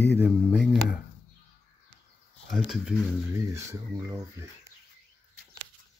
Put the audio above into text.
Jede Menge alte BMWs, ja unglaublich.